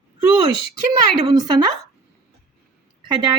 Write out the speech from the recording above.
Ruj. Kim verdi bunu sana? Kader.